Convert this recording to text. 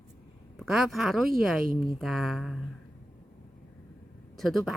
가 바로 이 아이입니다. 저도.